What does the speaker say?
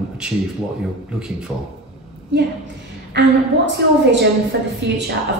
Achieve what you're looking for. Yeah. And what's your vision for the future of